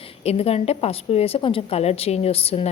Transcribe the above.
ఎందుకంటే పసుపు వేస్తే కొంచెం కలర్ చేంజ్ వస్తుంది.